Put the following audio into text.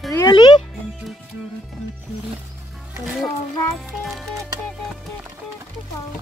Really?